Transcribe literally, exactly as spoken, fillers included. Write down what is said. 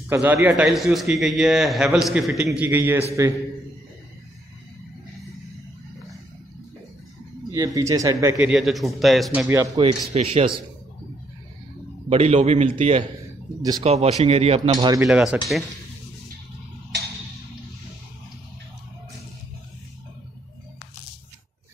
Kajaria tiles use की गई है, हैवल्स की फिटिंग की गई है इस पर। ये पीछे set back area जो छूटता है, इसमें भी आपको एक स्पेशियस बड़ी लॉबी मिलती है, जिसको आप वॉशिंग एरिया अपना बाहर भी लगा सकते हैं।